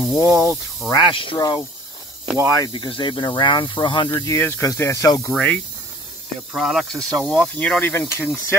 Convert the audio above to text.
Walt, Rastro. Why? Because they've been around for 100 years, because they're so great. Their products are so often. You don't even consider.